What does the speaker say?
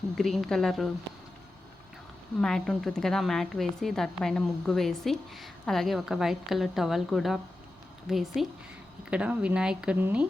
Green colour mat ఉంటుంది కదా, ఆ మ్యాట్ వేసి దానిపైన ముగ్గు వేసి అలాగే ఒక white colour towel కూడా వేసి ఇక్కడ వినాయకుడిని.